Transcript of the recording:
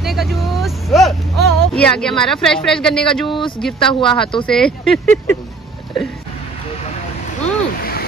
गन्ने का जूस, ये आ गया हमारा फ्रेश फ्रेश गन्ने का जूस, गिरता हुआ हाथों से।